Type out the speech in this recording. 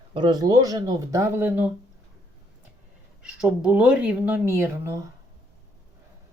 Розложено, вдавлено, щоб було рівномірно.